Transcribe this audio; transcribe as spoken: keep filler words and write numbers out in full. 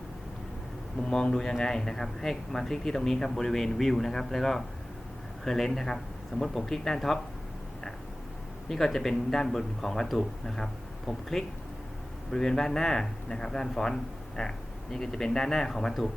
มุมมองดูยังไงนะครับ ให้มาคลิกที่ตรงนี้ครับบริเวณ view นะครับ แล้วก็ current นะครับ สมมติผมคลิกด้าน top นี่ก็จะเป็นด้านบนของวัตถุนะครับ ผมคลิก บริเวณด้านหน้านะครับ ด้าน front อ่ะนี่ก็จะเป็นด้านหน้าของวัตถุ